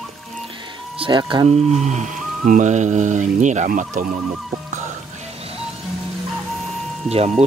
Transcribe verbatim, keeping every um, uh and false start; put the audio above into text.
Saya akan menyiram atau memupuk jambu.